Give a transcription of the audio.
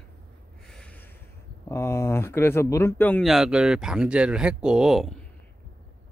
그래서 무름병 약을 방제를 했고.